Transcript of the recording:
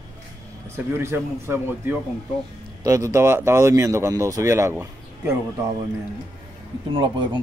Ese biuri se volteó con todo. Entonces tú estabas durmiendo cuando subía el agua. ¿Qué es lo que estaba durmiendo? Y tú no la puedes contar.